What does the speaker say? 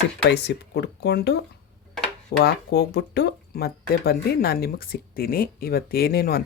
Sip by SIP ಕುಡ್ಕೊಂಡು walk ಹೋಗ್ಬಿಟ್ಟು ಮತ್ತೆ ಬಂದು ನಾನು ನಿಮಗೆ ಸಿಗ್ತೀನಿ. ಇವತ್ತೇನೇನು ಅಂತ.